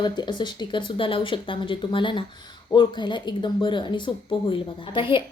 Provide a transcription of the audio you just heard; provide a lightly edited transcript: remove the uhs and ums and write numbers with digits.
असं स्टिकरसुद्धा लावू शकता, म्हणजे तुम्हाला ना ओळखायला एकदम बरं आणि सोपं होईल बघा. आता हे.